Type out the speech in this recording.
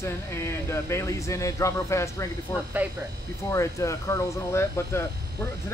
And Bailey's in it. Drop real fast, drink it before My favorite. Before it curdles and all that. But today.